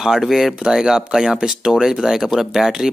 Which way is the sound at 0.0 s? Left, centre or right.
Centre.